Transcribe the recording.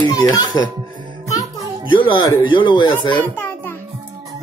Línea. Yo lo haré, yo lo voy a hacer.